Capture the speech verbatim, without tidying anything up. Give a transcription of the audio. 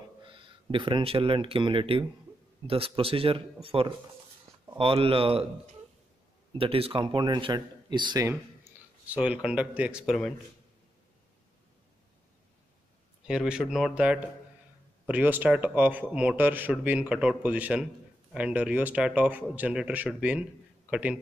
differential and cumulative. The procedure for all uh, that is compound and shunt is same. So we'll conduct the experiment. Here we should note that rheostat of motor should be in cutout position and the rheostat of generator should be in cut-in.